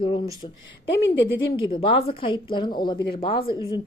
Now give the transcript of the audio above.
Yorulmuşsun. Demin de dediğim gibi bazı kayıpların olabilir, bazı üzüntü.